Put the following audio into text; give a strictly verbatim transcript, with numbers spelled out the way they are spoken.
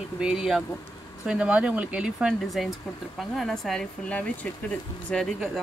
உங்களுக்கு வேரி ஆகும். ஸோ இந்த மாதிரி உங்களுக்கு எலிஃபண்ட் டிசைன்ஸ் கொடுத்துருப்பாங்க. ஆனால் சாரீ ஃபுல்லாகவே செக்குடு ஜரிகை.